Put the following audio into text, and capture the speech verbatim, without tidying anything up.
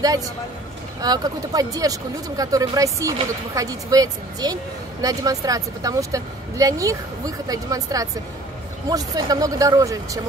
Дать э, какую-то поддержку людям, которые в России будут выходить в этот день на демонстрации, потому что для них выход на демонстрации может стоить намного дороже, чем